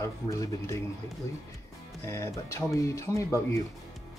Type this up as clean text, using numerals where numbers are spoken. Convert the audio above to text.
I've really been digging lately. But tell me about you.